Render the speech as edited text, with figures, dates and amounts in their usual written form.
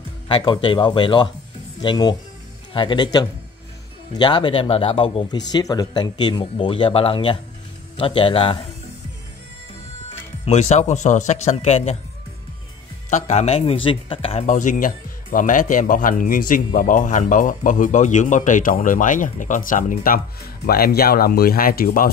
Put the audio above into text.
Hai cầu chì bảo vệ loa, dây nguồn, hai cái đế chân. Giá bên em là đã bao gồm phí ship và được tặng kèm một bộ dây ba lăng nha. Nó chạy là 16 con sò sắt xanh ken nha. Tất cả máy nguyên zin, tất cả em bao zin nha. Và máy thì em bảo hành nguyên zin và bảo hành bảo dưỡng bảo trì trọn đời máy nha, để con xài mình yên tâm. Và em giao là 12 triệu bao.